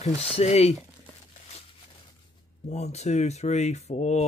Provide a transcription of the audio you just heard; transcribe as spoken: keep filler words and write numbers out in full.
Can see one, two, three, four.